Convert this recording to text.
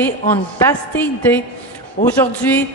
On Bastille Day. Aujourd'hui,